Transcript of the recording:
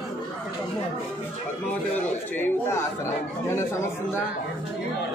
పద్మావతి గారు చేయూత ఆసరా ఏమైనా సమస్య ఉందా?